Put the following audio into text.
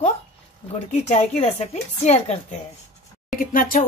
गुड़ की चाय की रेसिपी शेयर करते हैं। कितना अच्छा।